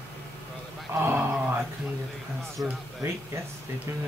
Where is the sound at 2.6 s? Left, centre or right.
Right.